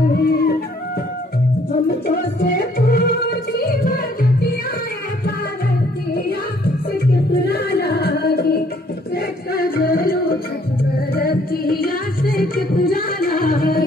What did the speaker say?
हम तो से पूछी भगतिया भारतिया से कितना लागी, से कजलो छठ बरतिया से कितना लागी।